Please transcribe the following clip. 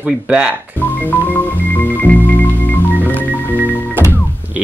We back.